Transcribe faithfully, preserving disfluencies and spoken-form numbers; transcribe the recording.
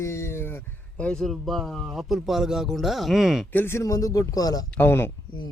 పైసలు బా అప్పుల పాలు కాకుండా ఉమ్, తెలిసిన మందు కొట్టుకోవాలా. అవును. ఉమ్.